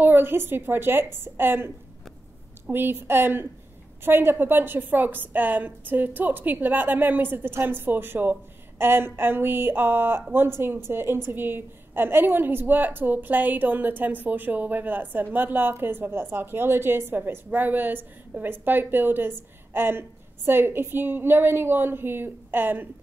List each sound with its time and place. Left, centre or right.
0.0 s a woman's voice: right
2.7 s a woman's voice: right